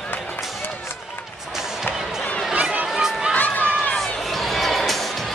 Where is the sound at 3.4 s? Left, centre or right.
Left.